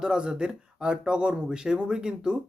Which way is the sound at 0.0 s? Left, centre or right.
Right.